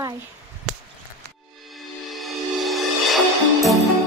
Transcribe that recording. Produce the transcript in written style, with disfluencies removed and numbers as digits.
Bye.